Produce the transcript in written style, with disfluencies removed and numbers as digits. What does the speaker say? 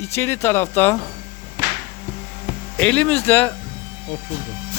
İçeri tarafta elimizle Oturdu.